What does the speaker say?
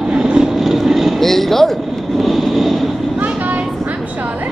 There you go. Hi guys, I'm Charlotte.